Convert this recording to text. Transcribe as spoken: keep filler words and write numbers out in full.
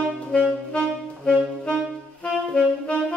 (no speech)